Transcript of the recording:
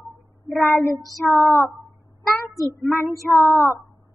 ระลึกชอบ ตั้งจิตมั่นชอบ